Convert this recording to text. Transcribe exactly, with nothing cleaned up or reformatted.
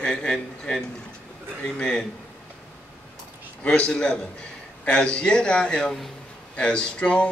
And, and, and amen. Verse eleven. As yet I am as strong.